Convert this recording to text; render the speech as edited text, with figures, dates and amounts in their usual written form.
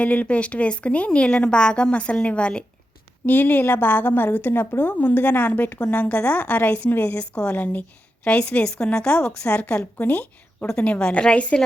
వెల్లుల్లి పేస్ట్ వేసుకుని నీళ్ళను బాగా మసలనివ్వాలి. నీళ్ళు ఇలా బాగా మరుగుతున్నప్పుడు ముందుగా నానబెట్టుకున్నాం కదా, ఆ రైస్ని వేసేసుకోవాలండి. రైస్ వేసుకున్నాక ఒకసారి కలుపుకుని ఉడకనివ్వాలి. రైస్ ఇలా.